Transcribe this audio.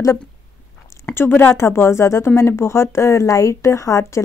मतलब चुभ रहा था बहुत ज़्यादा, तो मैंने बहुत लाइट हाथ चला।